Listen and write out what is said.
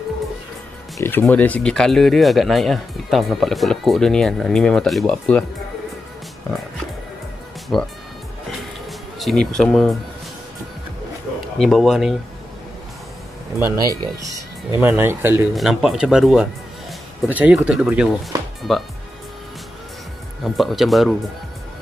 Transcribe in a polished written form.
Okay, cuma dari segi colour dia agak naik lah. Hitam, nampak lekuk-lekuk dia ni kan. Ni memang tak boleh buat apa lah. Nampak. Sini pun sama. Ni bawah ni memang naik guys. Memang naik colour. Nampak macam baru lah. Kau tak percaya, kau tak ada berjauh. Nampak? Nampak macam baru.